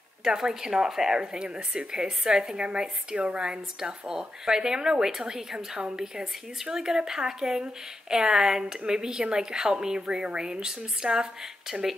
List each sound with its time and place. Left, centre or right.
0.2 s a woman's voice: centre; by 3.4 s right
3.4 s a woman's voice: centre